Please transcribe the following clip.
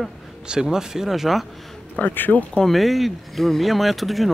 Segunda-feira já. Partiu comer e dormir, amanhã tudo de novo.